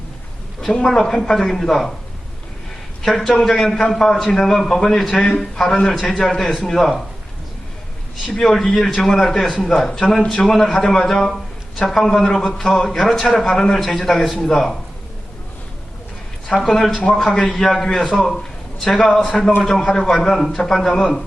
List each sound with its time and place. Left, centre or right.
0.9 s a man's voice: centre
3.0 s a man's voice: centre
8.3 s a man's voice: centre
16.6 s a man's voice: centre
20.2 s a man's voice: centre